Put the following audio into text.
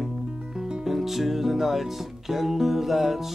Into the night again of that.